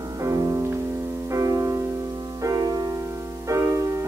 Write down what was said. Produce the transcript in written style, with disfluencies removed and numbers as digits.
(no speech)